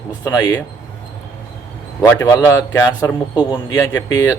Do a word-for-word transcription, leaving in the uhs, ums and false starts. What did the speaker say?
వస్తున్నాయి. వాటి వల్ల క్యాన్సర్ ముప్పు ఉంది అని చెప్పి.